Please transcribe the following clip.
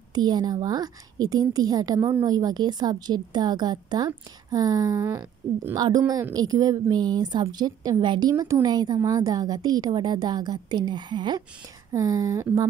තියෙනවා. ඉතින් 30ටම ඔන්න ඔය වගේ සබ්ජෙක්ට් දාගත්තා. අඩුම ඒ කිව්වේ මේ සබ්ජෙක්ට් වැඩිම තුනයි තමා දාගත්තේ. ඊට වඩා දාගත්තේ නැහැ. මම.